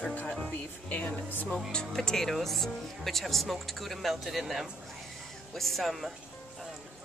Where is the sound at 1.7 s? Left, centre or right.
Centre.